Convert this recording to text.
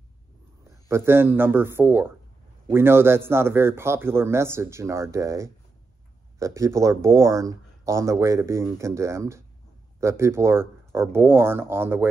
But then number four, we know that's not a very popular message in our day, that people are born on the way to being condemned, that people are born on the way.